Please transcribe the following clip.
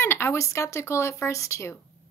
And I was skeptical at first too.